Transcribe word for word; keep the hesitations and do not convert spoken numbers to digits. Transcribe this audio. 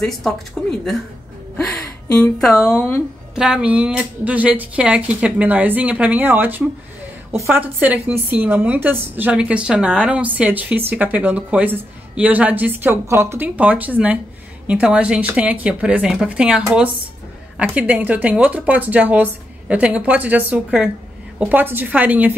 Estoque de comida. Então, pra mim, é do jeito que é aqui, que é menorzinha, pra mim é ótimo. O fato de ser aqui em cima, muitas já me questionaram se é difícil ficar pegando coisas. E eu já disse que eu coloco tudo em potes, né? Então, a gente tem aqui, por exemplo, aqui tem arroz. Aqui dentro eu tenho outro pote de arroz, eu tenho pote de açúcar, o pote de farinha.